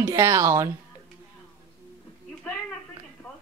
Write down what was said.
Down. You better not freaking post.